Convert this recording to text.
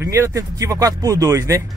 Primeira tentativa 4x2, né?